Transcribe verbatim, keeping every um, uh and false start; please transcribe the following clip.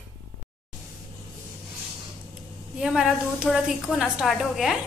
ये हमारा दूध थोड़ा थिक होना स्टार्ट हो गया है।